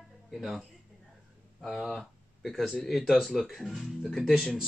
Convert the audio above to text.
You know, because it does look, the condition